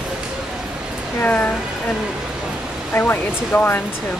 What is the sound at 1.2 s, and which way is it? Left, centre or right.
Speech, left.